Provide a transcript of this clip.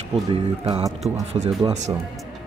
Poder estar apto a fazer a doação.